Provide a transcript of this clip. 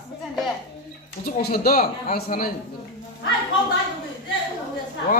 Kuchuk osa do, ang sanai.